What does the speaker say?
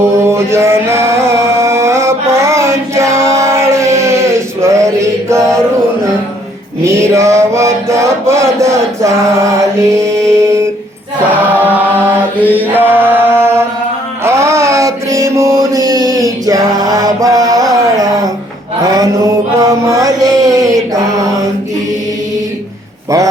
भोजन पांचाळेश्वरी करून मिरवत पद चाले चालिला त्रिमुनीच्या बाळा अनुपमले कांती.